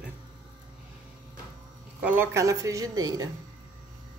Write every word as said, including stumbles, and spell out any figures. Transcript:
E colocar na frigideira.